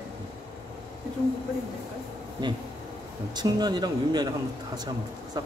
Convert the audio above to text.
이 정도 뿌리면 될까요? 네. 측면이랑 윗면을 한번 다시 한번 싹.